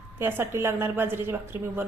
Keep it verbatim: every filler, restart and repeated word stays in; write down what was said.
त्यासाठी लागणारी बाजरीची भाकरी मी बनवते.